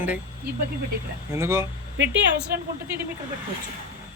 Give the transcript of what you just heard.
ఈ బకెట్ పెట్టి ఇక్కడ. ఎందుకు? పెట్టి అవసరం అనుకుంటే ఇది ఇక్కడ పెట్టుకోవచ్చు.